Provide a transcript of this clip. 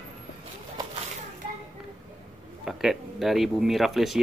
Paket dari Bumi Rafflesia.